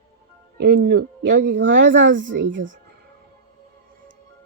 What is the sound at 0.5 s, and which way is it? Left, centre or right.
Speech, right.